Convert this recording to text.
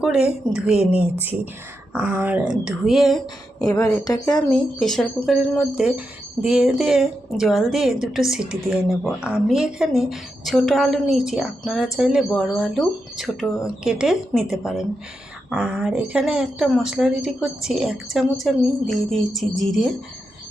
করে ধুয়ে নিয়েছি। আর ধুয়ে এবার এটাকে আমি প্রেশার কুকারের মধ্যে দিয়ে দিয়ে জল দিয়ে দুটো সিটি দিয়ে নেব। আমি এখানে ছোট আলু নিয়েছি, আপনারা চাইলে বড় আলু ছোট কেটে নিতে পারেন। আর এখানে একটা মশলা রেডি করছি। 1 চামচ আমি দিয়ে দিয়েছি জিরে।